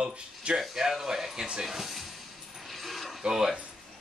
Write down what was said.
Drift, get out of the way. I can't see. Go away.